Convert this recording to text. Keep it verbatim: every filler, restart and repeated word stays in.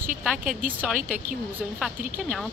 Città che di solito è chiuso, infatti li chiamiamo.